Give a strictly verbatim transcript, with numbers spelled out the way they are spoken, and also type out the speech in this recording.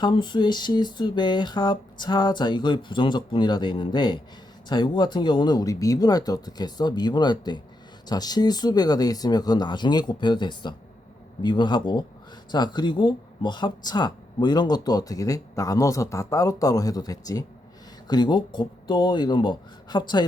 함수의 실수배 합차, 자, 이거의 부정적분이라 돼 있는데, 자, 요거 같은 경우는 우리 미분할 때 어떻게 했어? 미분할 때, 자, 실수배가 돼 있으면 그건 나중에 곱해도 됐어. 미분하고. 자, 그리고 뭐 합차 뭐 이런 것도 어떻게 돼? 나눠서 다 따로따로 해도 됐지. 그리고 곱도 이런 뭐 합차.